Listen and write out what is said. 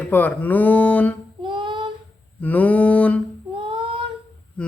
এরপর নুন, নুন। নুন। নুন।